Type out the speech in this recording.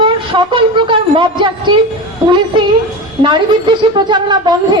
সকল প্রকার mob justice, policing, নারী বিদ্বেষী প্রচারণা বন্ধে।